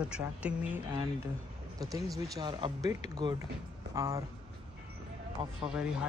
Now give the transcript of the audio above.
Attracting me, and the things which are a bit good are of a very high.